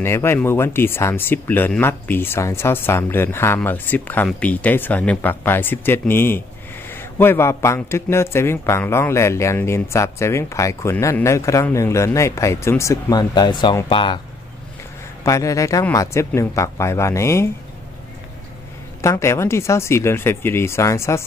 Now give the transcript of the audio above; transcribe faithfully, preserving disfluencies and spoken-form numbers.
ในไว้เมื่อวันที่สามสิบเดือนมัดปีสองพันยี่สิบสามเดือนห้าเมื่อสิบคำปีได้ส่วนหนึ่งปากปลายสิบเจ็ดนี้ ไว้ว่าปังทึกเนื้อใจวิ่งปังล่องแหล่เลียนเลียนจับใจวิ่งผายขุนนั่นในครั้งหนึ่งเหลือในไผ่จุ้มซึกมันตายสองปาก ไปเลยได้ทั้งหมาเจ็บหนึ่งปากปลายว่าไหน ตั้งแต่วันที่ยี่สิบสี่เดือนเฟบรุรีสองพัน